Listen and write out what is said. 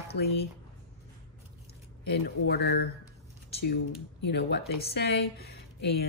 In order to, you know, what they say. And